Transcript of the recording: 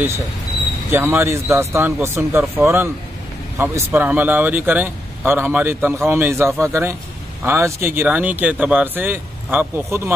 है कि हमारी इस दास्तान को सुनकर फ़ौरन हम इस पर अमल आवरी करें और हमारी तनख्वाहों में इजाफ़ा करें। आज के गिरानी के एतबार से आपको ख़ुद।